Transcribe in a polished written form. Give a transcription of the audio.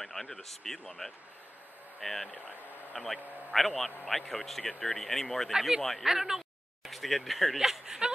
Under the speed limit, and I'm like, I don't want my coach to get dirty any more than you want your to get dirty. Yeah, I'm